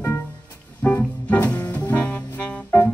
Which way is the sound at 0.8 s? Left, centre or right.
Left.